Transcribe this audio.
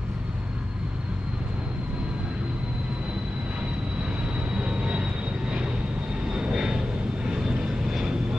(no speech)